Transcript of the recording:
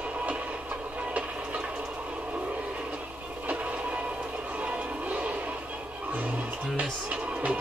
Let's do this.